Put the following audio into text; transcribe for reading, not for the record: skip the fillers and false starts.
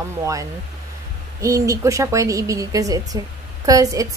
Someone. Hindi ko siya pwede ibigay because it's